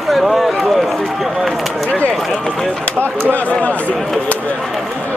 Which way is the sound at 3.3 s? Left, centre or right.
Left.